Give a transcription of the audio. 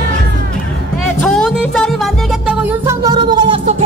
네, 좋은 일자리 만들겠다고 윤석열 후보가 약속했.